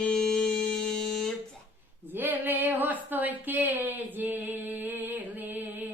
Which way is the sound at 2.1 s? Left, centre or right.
Right.